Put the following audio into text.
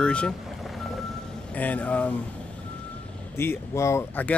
Version. And I guess.